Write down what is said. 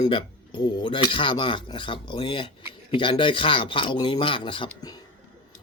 แบบโอ้โหด้อยค่ามากนะครับองค์นี้มีการด้อยค่ากับพระองค์นี้มากนะครับ